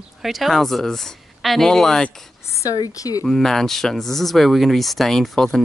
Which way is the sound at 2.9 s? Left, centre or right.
Left.